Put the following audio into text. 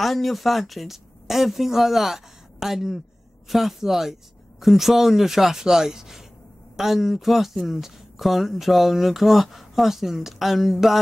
And your factories, everything like that, adding traffic lights, controlling your traffic lights, and crossings, controlling the crossings, and